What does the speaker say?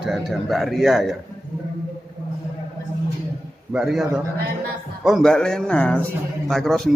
Ada Mbak Ria ya. Mbak Ria toh? Oh, Mbak Lena. Tak kira sing.